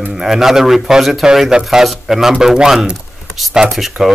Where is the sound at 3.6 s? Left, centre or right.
Centre.